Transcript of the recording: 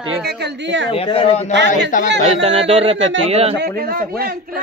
Es que aquel día. Pero no, ahí están las dos repetidas.